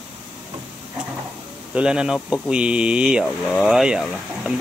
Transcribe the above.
Dolanan opo kuwi? Ya Allah, ya Allah.